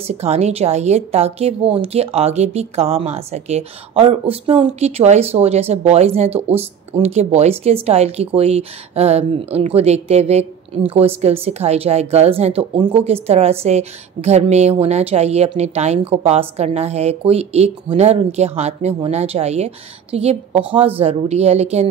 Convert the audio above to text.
सिखानी चाहिए ताकि वो उनके आगे भी काम आ सके और उसमें उनकी चॉइस हो। जैसे बॉयज़ हैं तो उस उनके बॉयज़ के स्टाइल की कोई उनको देखते हुए उनको स्किल सिखाई जाए, गर्ल्स हैं तो उनको किस तरह से घर में होना चाहिए, अपने टाइम को पास करना है, कोई एक हुनर उनके हाथ में होना चाहिए। तो ये बहुत ज़रूरी है। लेकिन।